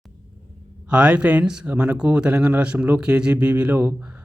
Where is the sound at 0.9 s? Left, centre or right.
Centre.